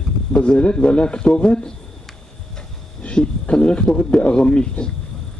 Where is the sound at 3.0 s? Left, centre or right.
Left.